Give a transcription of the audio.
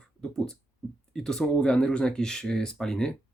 Do płuc. I to są ołowiane różne jakieś spaliny.